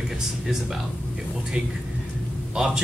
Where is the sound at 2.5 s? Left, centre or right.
Centre.